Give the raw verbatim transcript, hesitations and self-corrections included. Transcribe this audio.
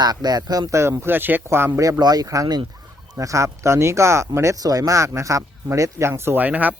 ตากแดดเพิ่มเติมเพื่อเช็คความเรียบร้อยอีกครั้งหนึ่งนะครับ ตอนนี้ก็เมล็ดสวยมากนะครับ เมล็ดอย่างสวยนะครับ